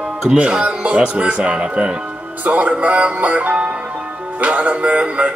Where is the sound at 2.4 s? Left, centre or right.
Right.